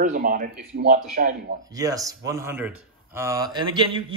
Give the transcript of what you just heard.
Prism on it if you want the shiny one. Yes, 100. And again, you